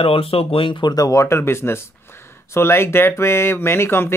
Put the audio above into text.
Also going for the water business. So like that way, many companies.